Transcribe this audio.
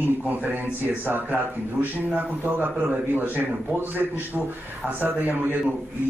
Mini konferencije sa kratkim druženjem nakon toga. Prva je bila žene u poduzetništvu, a sada imamo jednu i